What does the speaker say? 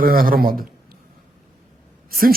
Громади. З цим.